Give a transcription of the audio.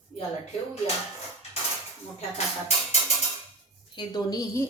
याला ठेवूया मोठ्या ताटात. हे दोन्हीही.